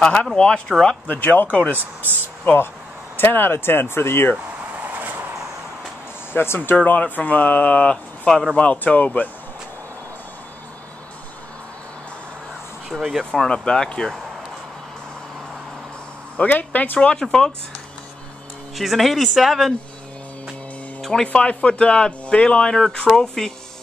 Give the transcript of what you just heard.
I haven't washed her up. The gel coat is 10 out of 10 for the year. Got some dirt on it from a 500 mile tow, but not sure if I get far enough back here. Okay, thanks for watching, folks. She's an 87, 25-foot Bayliner trophy.